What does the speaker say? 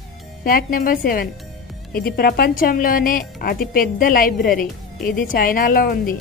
Fact number 7, ఇది ప్రపంచంలోనే అతిపెద్ద లైబ్రరీ. ఇది చైనాలో ఉంది.